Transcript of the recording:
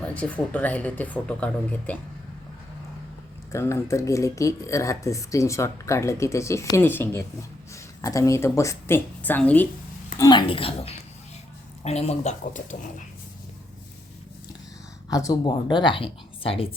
जे फोटो राहिले ते फोटो काढून घेते, कारण नंतर गेले की राहते. स्क्रीनशॉट काढलं की त्याची फिनिशिंग येत नाही. आता मी इथं बसते चांगली मांडी घालून आणि मग दाखवते तुम्हाला. हा जो बॉर्डर आहे साडीचा.